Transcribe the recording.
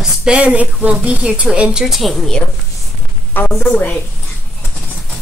Hispanic will be here to entertain you on the way.